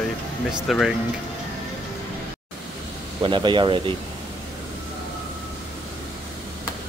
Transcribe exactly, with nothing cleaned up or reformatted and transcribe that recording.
Missed the ring. Whenever you're ready.